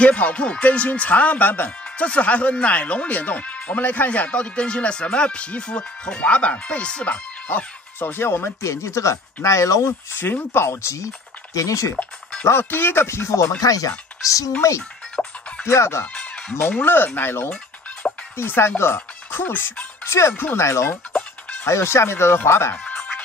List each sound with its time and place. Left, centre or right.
0.0 s speech: left
7.4 s speech: left
10.1 s speech: left
10.7 s speech: left
12.4 s speech: left
13.6 s speech: left
15.2 s music: centre
15.6 s speech: left
16.5 s speech: left
18.0 s music: centre
18.4 s speech: left
20.1 s speech: left